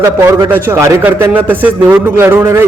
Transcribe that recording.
पवार गटाच्या कार्यकर्त्यांना तसेच निवडणूक लढवणाऱ्या.